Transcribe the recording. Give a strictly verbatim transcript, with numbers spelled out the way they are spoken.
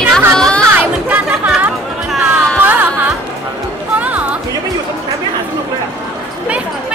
นะคะก็ขายเหมือนกันนะคะ พอแล้วเหรอคะ พอแล้วเหรอ หนูยังไม่อยู่สนุกนะไม่หาสนุกเลยอะ ไม่